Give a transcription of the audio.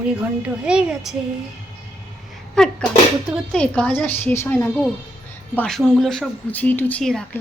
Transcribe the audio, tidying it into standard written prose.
ঘন্ট হয়ে গেছে। আর কাজ করতে করতে কাজ আর শেষ হয় না গো। বাসনগুলো সব গুছিয়ে টুছিয়ে রাখলাম।